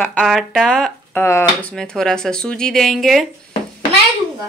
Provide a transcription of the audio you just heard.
आटा और उसमें थोड़ा सा सूजी देंगे। मैं दूंगा।